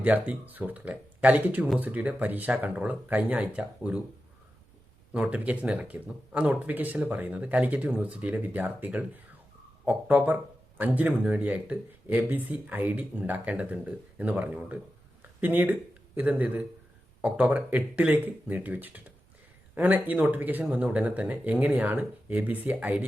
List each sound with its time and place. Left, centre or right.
0.0 s speech: right
5.1 s speech: right
10.8 s speech: right